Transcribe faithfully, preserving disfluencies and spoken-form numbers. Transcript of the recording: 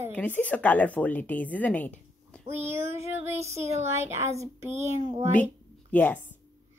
Can you see so colorful it is, isn't it? We usually see light as being white. Big, yes.